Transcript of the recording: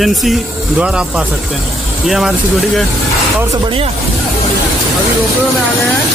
Agency द्वारा आप पा सकते हैं। ये हमारे सिक्योरिटी गार्ड। और सब बढ़िया। अभी रोपवे में आ गए हैं।